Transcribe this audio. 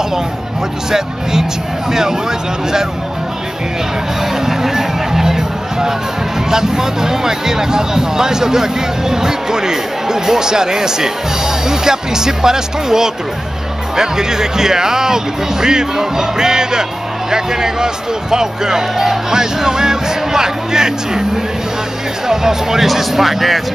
Longo, 8720 6801. Tá tomando uma aqui na casa nossa. Mas eu tenho aqui um ícone do humor cearense. Um que a princípio parece com o outro. Né? Porque dizem que é alto, comprido, mão comprida, e aquele negócio do Falcão. Mas não é o Espaguete. Aqui está o nosso humorista Espaguete.